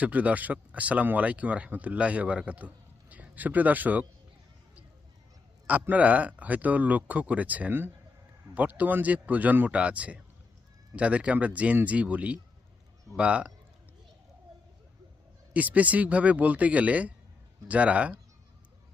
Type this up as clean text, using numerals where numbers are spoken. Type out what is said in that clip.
সুপ্রিয় দর্শক, আসসালামু আলাইকুম রহমতুল্লাহ বারাকাতু। সুপ্রিয় দর্শক, আপনারা হয়তো লক্ষ্য করেছেন বর্তমান যে প্রজন্মটা আছে, যাদেরকে আমরা জেন জি বলি বা স্পেসিফিকভাবে বলতে গেলে যারা